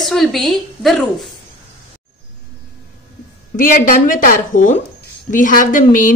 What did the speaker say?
This will be the roof. We are done with our home. We have the main